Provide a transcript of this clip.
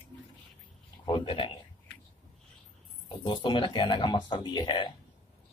खोलते रहेंगे। तो दोस्तों मेरा कहने का मकसद ये है।